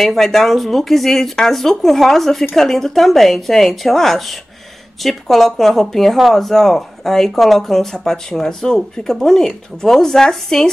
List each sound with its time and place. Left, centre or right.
0.0 s speech: centre